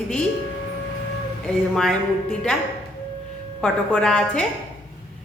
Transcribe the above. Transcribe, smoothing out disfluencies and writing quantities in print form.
দিই। এই যে মায়ের মূর্তিটা ফটো করা আছে।